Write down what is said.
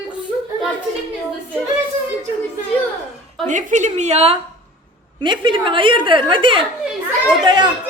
Ya film mi izlesek? Evet, çok güzel. Ne filmi ya? Ne filmi? Hayırdır? Hadi odaya.